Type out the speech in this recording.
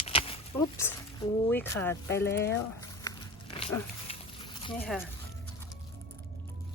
อุ๊บอุ้ยขาดไปแล้ว นี่ค่ะ